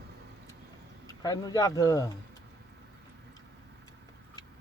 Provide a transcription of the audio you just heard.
ใครอนุญาตเธอ